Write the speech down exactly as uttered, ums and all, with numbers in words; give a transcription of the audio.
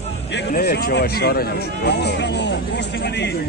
Neće ovaj šarenja više gotovo. Poštovani.